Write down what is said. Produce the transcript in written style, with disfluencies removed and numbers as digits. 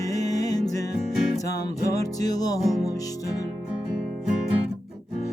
Tam 4 yıl olmuştur.